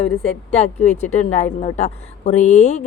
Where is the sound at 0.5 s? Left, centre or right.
Left.